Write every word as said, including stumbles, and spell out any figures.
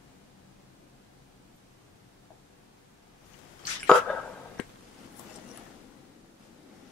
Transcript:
Good.